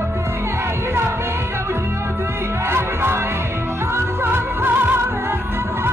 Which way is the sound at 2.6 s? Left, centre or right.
Right.